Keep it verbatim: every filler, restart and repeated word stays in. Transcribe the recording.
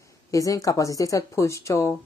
His incapacitated posture.